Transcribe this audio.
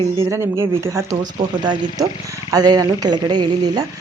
ಇಳಿದಿದ್ರೆ ನಿಮಗೆ ವಿಗ್ರಹ ತೋರಿಸ್ಬಹುದಾಗಿತ್ತು, ಆದರೆ ನಾನು ಕೆಳಗಡೆ ಇಳಿಲಿಲ್ಲ.